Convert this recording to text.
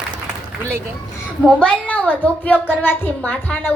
ભૂલાઈ ગઈ. મોબાઈલનો વધુ ઉપયોગ કરવાથી માથાના.